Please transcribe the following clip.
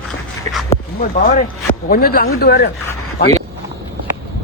சும்மா பவரே கொஞ்சத்துல அங்கிட்டு வேற.